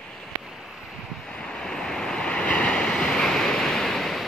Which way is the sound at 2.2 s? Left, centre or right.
Left.